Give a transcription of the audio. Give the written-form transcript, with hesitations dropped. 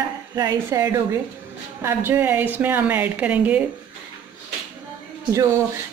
Rice add हो गए। अब जो है इसमें हम ऐड करेंगे जो।